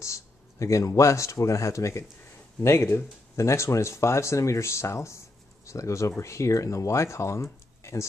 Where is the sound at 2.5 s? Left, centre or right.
Left.